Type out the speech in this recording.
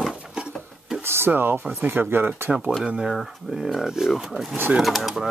itself, I think I've got a template in there. Yeah, I do. I can see it in there, but I